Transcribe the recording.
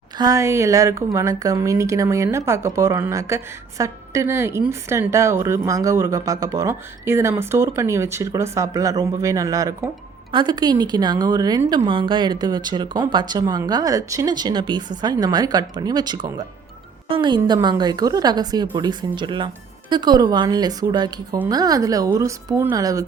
Hi எல்லாருக்கும் வணக்கம். இன்றைக்கி நம்ம என்ன பார்க்க போகிறோம்னாக்க, சட்டுன்னு இன்ஸ்டண்ட்டாக ஒரு மாங்காய் ஊறுகாய் பார்க்க போகிறோம். இது நம்ம ஸ்டோர் பண்ணி வச்சுட்டு கூட சாப்பிட்லாம், ரொம்பவே நல்லாயிருக்கும். அதுக்கு இன்றைக்கி நாங்கள் ஒரு 2 மாங்காய் எடுத்து வச்சுருக்கோம், பச்சை மாங்காய். அதை சின்ன சின்ன பீசஸாக இந்த மாதிரி கட் பண்ணி வச்சுக்கோங்க. வாங்க இந்த மாங்காய்க்கு ஒரு ரகசிய பொடி செஞ்சிடலாம். அதுக்கு ஒரு வாணலை சூடாக்கிக்கோங்க. அதில் ஒரு ஸ்பூன் அளவுக்கு